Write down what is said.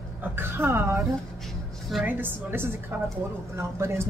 A card, right? This is the card all open out, but there's